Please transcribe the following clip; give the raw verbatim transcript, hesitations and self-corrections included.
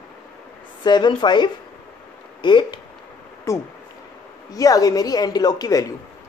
seven five eight two. ये आ गई मेरी एंटीलॉग की वैल्यू।